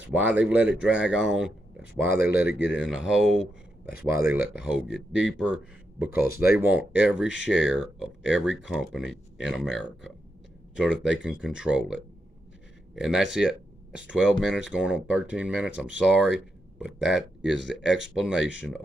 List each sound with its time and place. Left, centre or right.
0.0 s speech: centre
2.3 s speech: left
2.7 s speech: centre
4.6 s speech: centre
6.0 s speech: left
6.5 s speech: centre